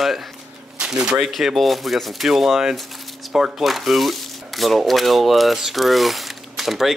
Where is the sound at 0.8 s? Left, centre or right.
Right.